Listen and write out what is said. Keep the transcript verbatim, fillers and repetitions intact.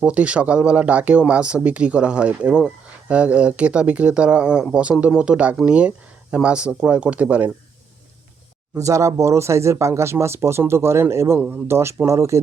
প্রতি সকালবেলা ডাকেও মাছ বিক্রি করা হয় এবং ক্রেতা বিক্রেতারা পছন্দ মতো ডাক নিয়ে মাছ ক্রয় করতে পারেন। যারা বড় সাইজের পাঙ্গাস মাছ পছন্দ করেন এবং দশ পনেরো কেজি।